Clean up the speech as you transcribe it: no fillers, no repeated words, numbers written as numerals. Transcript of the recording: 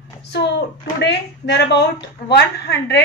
So today there are about 100.